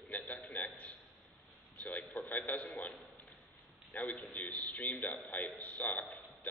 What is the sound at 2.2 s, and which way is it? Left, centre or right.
Radio, left.